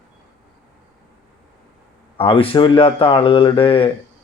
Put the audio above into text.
ആവശ്യമില്ലാത്ത ആളുകളുടെ.